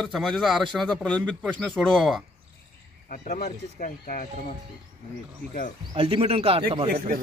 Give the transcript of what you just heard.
समाजाचा आरक्षणाचा प्रलंबित प्रश्न सोडवावा. 18 मार्चच काय काय 18 मार्च म्हणजे ती काय अल्टिमेटम का 18 मार्च?